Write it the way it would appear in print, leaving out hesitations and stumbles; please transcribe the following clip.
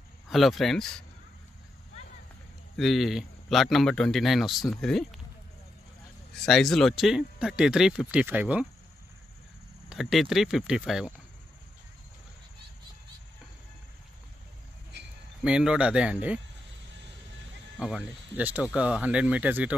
Hello friends, ఇది plot number 29 వస్తుంది. ఇది సైజులు వచ్చి 33 55, 33 55. మెయిన్ రోడ్ అదే అండి. అవ్వండి, జస్ట్ ఒక 100 మీటర్స్ గిట్ట.